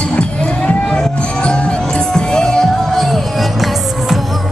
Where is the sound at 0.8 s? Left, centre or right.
Centre.